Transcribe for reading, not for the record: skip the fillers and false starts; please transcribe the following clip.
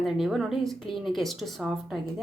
ಅಂದರೆ ನೀವು ನೋಡಿ, ಕ್ಲೀನಾಗಿ ಎಷ್ಟು ಸಾಫ್ಟಾಗಿದೆ.